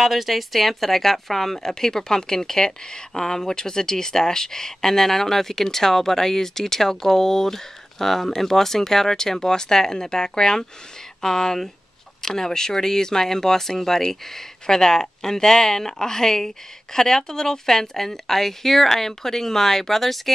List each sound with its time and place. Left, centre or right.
0.0 s speech: centre